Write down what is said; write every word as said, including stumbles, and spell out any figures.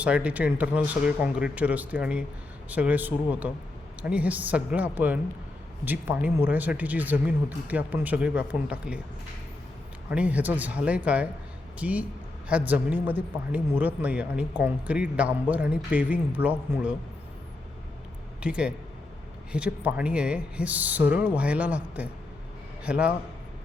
सोसायटीचे इंटरनल सगळे कॉन्क्रीटचे रस्ते आणि सगळे सुरू होतं. आणि हे सगळं आपण जी पाणी मुरायसाठी जी जमीन होती ती आपण सगळी व्यापून टाकली आहे. आणि ह्याचं झालं आहे काय की ह्या जमिनीमध्ये पाणी मुरत नाही आहे आणि कॉन्क्रीट, डांबर आणि पेविंग ब्लॉकमुळं, ठीक आहे, हे जे पाणी आहे हे सरळ व्हायला लागतं आहे. ह्याला.